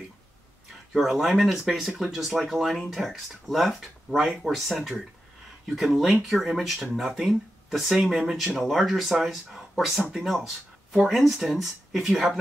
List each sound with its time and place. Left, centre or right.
0.9 s speech: centre
8.5 s speech: centre